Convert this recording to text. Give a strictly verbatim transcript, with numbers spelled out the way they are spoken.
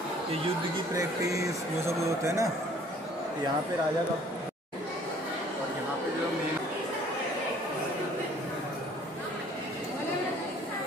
ये युद्ध की प्रैक्टिस वो सब होता है ना, यहाँ पे राजा का। और यहाँ पे जो मेन।